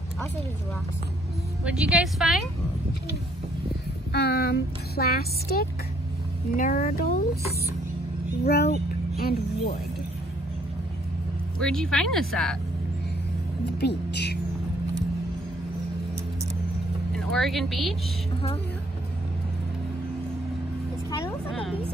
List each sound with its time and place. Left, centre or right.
1.6 s a woman's voice: centre
4.1 s speech: left
8.5 s speech: left
11.6 s a woman's voice: centre
13.7 s a woman's voice: left
17.1 s speech: centre
21.1 s speech: centre